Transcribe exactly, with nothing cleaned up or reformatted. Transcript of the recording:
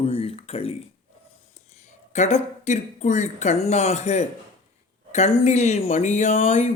களி. கடத்திற்குள் கண்ணாக கண்ணில் மணியாய்.